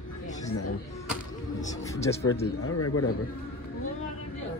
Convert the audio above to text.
She's not just for the, all right, whatever. What am I gonna do?